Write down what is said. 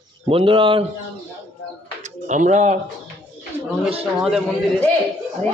বন্ধুরা, আমরা গঙ্গেশ্বর মহাদেব মন্দিরে।